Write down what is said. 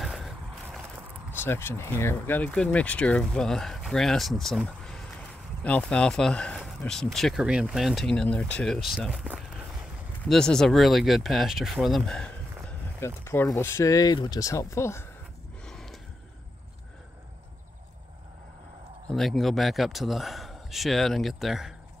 Section here. We've got a good mixture of grass and some alfalfa. There's some chicory and plantain in there too. So this is a really good pasture for them. Got the portable shade, which is helpful. And they can go back up to the shed and get their